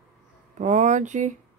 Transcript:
Pode.